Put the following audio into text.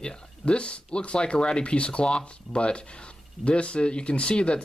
Yeah, this looks like a ratty piece of cloth, but this, you can see that